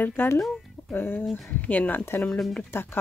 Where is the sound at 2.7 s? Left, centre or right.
Left.